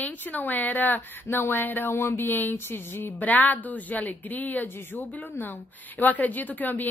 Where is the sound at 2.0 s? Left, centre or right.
Left.